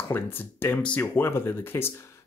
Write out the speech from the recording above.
Clint Dempsey, or whoever the case.